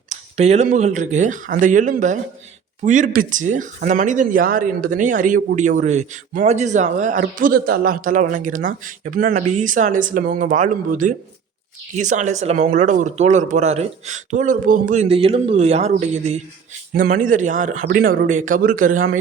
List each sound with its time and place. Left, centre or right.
0.1 s speech: right